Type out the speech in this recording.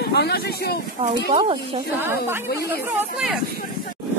А у нас же еще... А, упала сейчас? Ага. Взрослые.